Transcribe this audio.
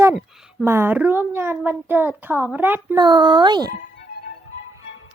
อนๆ มาร่วมงานวันเกิดของแรดน้อย